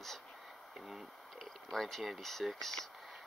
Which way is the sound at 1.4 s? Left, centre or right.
Centre.